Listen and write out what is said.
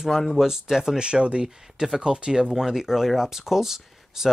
Run was definitely to show the difficulty of one of the earlier obstacles.